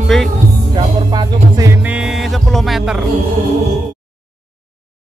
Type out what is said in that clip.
Dapur pacu ke sini 10 meter.